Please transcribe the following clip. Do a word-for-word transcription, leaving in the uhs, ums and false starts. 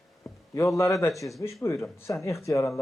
Yolları da çizmiş. Buyurun. Sen ihtiyarınla.